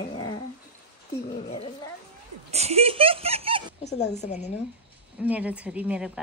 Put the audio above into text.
तिमी मेरो नानी। कस्तो लाग्दैछ भनिदिनु? मेरो छोरी मेरो।